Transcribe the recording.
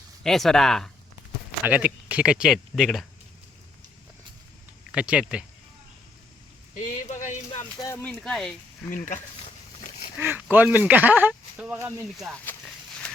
ए स्वरा, अगं ते हे कच्चे आहेत, तिकडं कच्चे आहेत ते. हे बघा, ही आमचा मिनका आहे. मिनका. कोण मिनका? तो बघा मिनका.